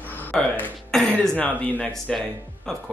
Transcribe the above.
Alright, it is now the next day, of course.